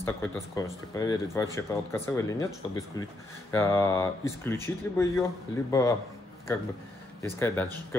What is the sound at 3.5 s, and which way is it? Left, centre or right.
Speech, centre.